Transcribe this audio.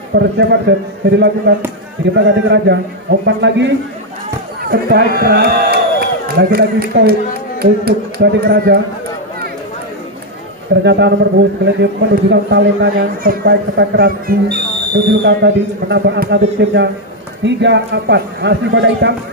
Persiapan set yang dilakukan di Gading Raja. Umpan lagi, spike keras, lagi-lagi poin untuk Gading Raja. Ternyata nomor 2 sekali ini menunjukkan talentanya, spike keras ditunjukkan tadi, menambah angka untuk timnya 3-4, masih pada hitam.